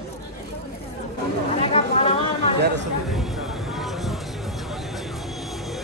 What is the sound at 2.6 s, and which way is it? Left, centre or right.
Speech, right.